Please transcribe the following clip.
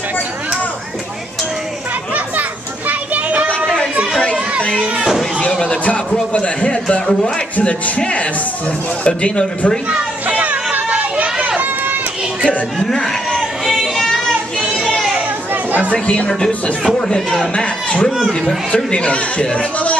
I think there's some crazy fans. Crazy over the top rope with a headbutt right to the chest of Dino Dupree. Good night. I think he introduced his forehead to the mat through Dino's chest.